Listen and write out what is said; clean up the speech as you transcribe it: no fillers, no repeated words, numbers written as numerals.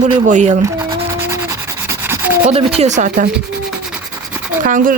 Burayı boyayalım. O da bitiyor zaten. Kanguru.